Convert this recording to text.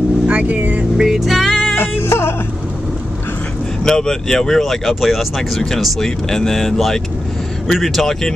I can't be tamed. No, but yeah, we were like up late last night because we couldn't sleep, and then like we'd be talking.